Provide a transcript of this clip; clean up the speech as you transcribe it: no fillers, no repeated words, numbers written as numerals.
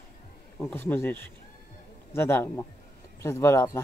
Kosmetyczki. Za darmo. Przez 2 lata.